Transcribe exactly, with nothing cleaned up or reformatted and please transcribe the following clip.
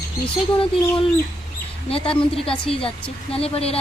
নিশ্চয়ই কোনো তৃণমূল নেতা মন্ত্রীর কাছেই যাচ্ছে, নাহলে পরে এরা।